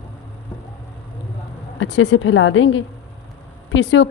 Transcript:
अच्छे से फैला देंगे। फिर से।